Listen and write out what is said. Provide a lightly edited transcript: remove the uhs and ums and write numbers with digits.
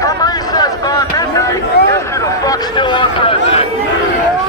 From recess by midnight, guess who the fuck's still our president?